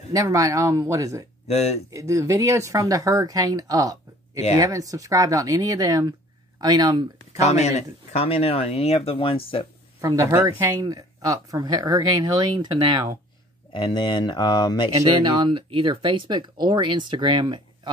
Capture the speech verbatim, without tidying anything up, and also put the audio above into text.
Never mind. Um, what is it? The the videos from the hurricane up. If yeah. you haven't subscribed on any of them, I mean, um, commented, comment, commented on any of the ones that from the hurricane up, from Hurricane Helene to now. And then uh, make sure and then you... on either Facebook or Instagram.